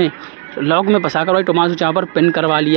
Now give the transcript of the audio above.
Lock में फंसाकर भाई Tommaso Champa पर पिन करवा लिया।